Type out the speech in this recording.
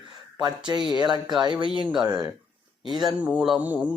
பச்சை ஏலக்காய் வையுங்கள். இதன் மூலம்.